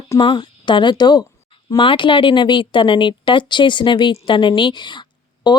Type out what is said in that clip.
ఆత్మ తనతో మాట్లాడినవి, తనని టచ్ చేసినవి, తనని.